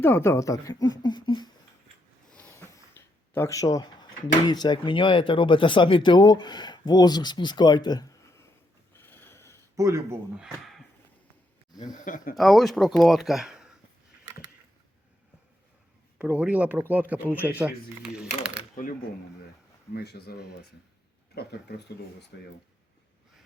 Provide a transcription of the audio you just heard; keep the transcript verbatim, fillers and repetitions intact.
Да, да, так. Так що дивіться, як міняєте, робите самі Т О, воздух спускайте. Полюбовно. А ось прокладка. Прогоріла прокладка, виходить. Да, по-любому, бля. Миша завелася. Трактор просто довго стояв.